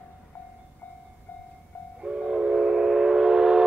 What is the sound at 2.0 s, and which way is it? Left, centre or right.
Train, centre.